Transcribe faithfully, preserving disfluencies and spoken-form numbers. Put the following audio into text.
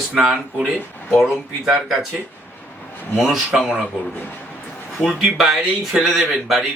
স্নান করে পরম পিতার কাছে মনস্কামনা করবেন। ফুলটি বাইরেই ফেলে দেবেন, বাড়ির।